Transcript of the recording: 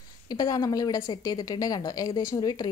ഇപ്പോൾ ദാ നമ്മളിവിടെ സെറ്റ് ചെയ്തിട്ടുണ്ട് കണ്ടോ. ഏകദേശം ഒരു ട്രീ.